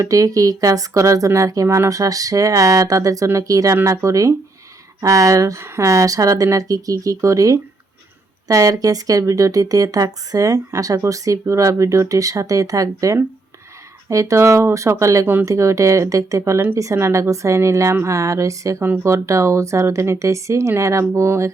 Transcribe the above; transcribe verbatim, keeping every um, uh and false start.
কি কাজ করার জন্য আর কি মানুষ আসছে, আর তাদের জন্য কি রান্না করি, আর সারাদিন আর কি কি কি করি, তাই আর কি আজকের ভিডিওটিতে থাকছে। আশা করছি পুরো ভিডিওটির সাথেই থাকবেন। এই তো সকালে ঘুম থেকে উঠে দেখতে পেলেন বিছানাটা গুছাই নিলাম, আর হচ্ছে এখন গড়টাও ঝাড়ু দিয়ে নিতেছি। এনার আব্বু।